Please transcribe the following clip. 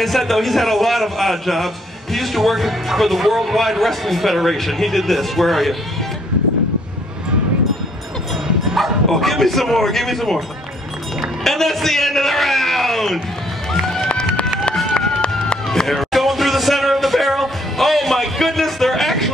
I said, though, he's had a lot of odd jobs. He used to work for the Worldwide Wrestling Federation. He did this. Where are you? Oh, give me some more. Give me some more. And that's the end of the round. Going through the center of the barrel. Oh my goodness, they're actually